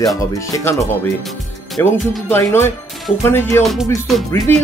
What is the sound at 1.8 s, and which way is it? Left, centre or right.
Speech, centre.